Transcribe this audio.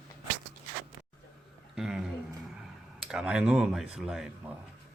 가만히 누워만 있을라 뭐.